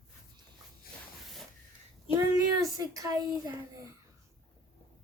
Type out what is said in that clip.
율리우스 카이사르.